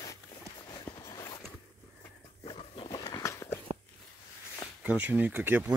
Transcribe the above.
Короче, они, как я понял,